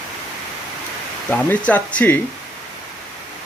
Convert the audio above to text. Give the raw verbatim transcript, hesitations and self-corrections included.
তো আমি চাচ্ছি।